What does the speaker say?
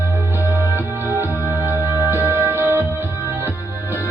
(no speech)